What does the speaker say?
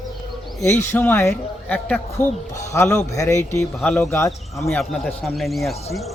এই সময়ের একটা খুব ভালো ভ্যারাইটি, ভালো গাছ আমি আপনাদের সামনে নিয়ে আসছি।